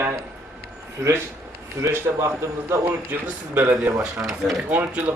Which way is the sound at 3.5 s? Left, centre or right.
Centre.